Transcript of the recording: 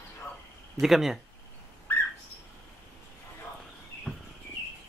Иди ко мне.